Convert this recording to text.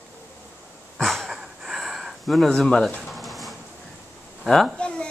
ምን ነው ዝም አላችሁ? አ?